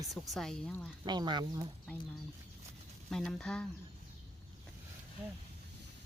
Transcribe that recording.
สุกใส่ยังวะ ไม่มัน ไม่มันไม่นำทาง